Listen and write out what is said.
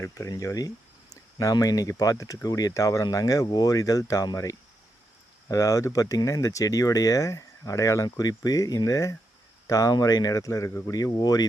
பெருஞ்சோதி. நாம் இன்றைக்கி பார்த்துட்ருக்கக்கூடிய தாவரம் தாங்க ஓரிதழ் தாமரை. அதாவது பார்த்திங்கன்னா இந்த செடியோடைய அடையாளம் குறிப்பு இந்த தாமரை நிறத்தில் இருக்கக்கூடிய.